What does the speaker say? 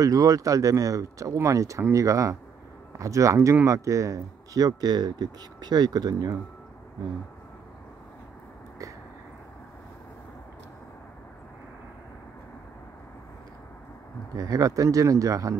6월달 되면 조그만 이 장미가 아주 앙증맞게 귀엽게 이렇게 피어 있거든요. 예. 해가 뜬지는 이제 한